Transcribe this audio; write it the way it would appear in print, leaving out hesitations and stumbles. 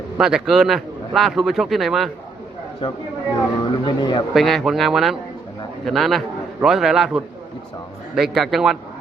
น่าจะเกินนะ ล่าสุดไปชกที่ไหนมา ชกอยู่ลุมพินีครับ เป็นไงผลงานวันนั้น ชนะ ชนะนะร้อยเท่าไหร่ล่าสุด 22 เด็กจากจังหวัด